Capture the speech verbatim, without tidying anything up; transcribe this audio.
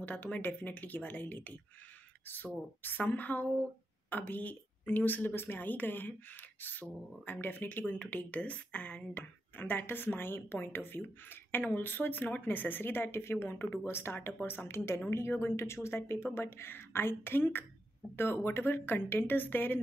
होता तो मैं डेफिनेटली ये वाला ही लेती। सो somehow अभी न्यू सिलेबस में आ ही गए हैं, so I am definitely going to take this and that is my point of view. And also it's not necessary that if you want to do a startup or something then only you are going to choose that paper, but I think the whatever content is there in.